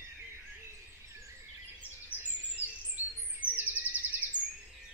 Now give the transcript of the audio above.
(no speech)